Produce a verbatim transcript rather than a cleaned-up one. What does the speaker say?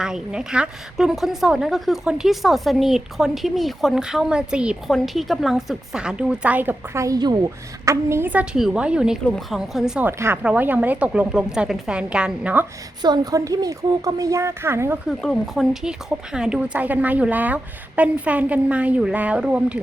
นะคะกลุ่มคนโสดนั่นก็คือคนที่โสดสนิท คนที่มีคนเข้ามาจีบ คนที่กำลังศึกษาดูใจกับใครอยู่ อันนี้จะถือว่าอยู่ในกลุ่มของคนโสดค่ะ เพราะว่ายังไม่ได้ตกลงปลงใจเป็นแฟนกันเนาะ ส่วนคนที่มีคู่ก็ไม่ยากค่ะ นั่นก็คือกลุ่มคนที่คบหาดูใจกันมาอยู่แล้ว เป็นแฟนกันมาอยู่แล้วรวมถึง